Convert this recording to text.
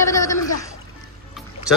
मिल जा।